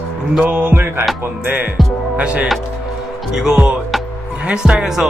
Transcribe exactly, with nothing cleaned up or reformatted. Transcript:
운동을 갈 건데 사실 이거 헬스장에서.